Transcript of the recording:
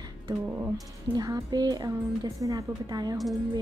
तो यहाँ पे जैसे मैंने आपको बताया होम।